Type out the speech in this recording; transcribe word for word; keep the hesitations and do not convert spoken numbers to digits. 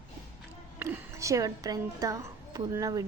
शेवटपर्यंत पूर्ण व्हिडिओ.